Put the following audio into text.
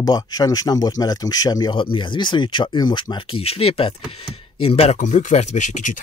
Sajnos nem volt mellettünk semmi, mihez viszonyítsa, ő most már ki is lépett. Én berakom rükvercbe, és egy kicsit.